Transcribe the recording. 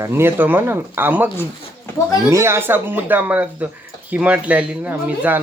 नेतो म्हणून. मग मी असा मुद्दा म्हणत होतो, ही म्हटलेली ना मी.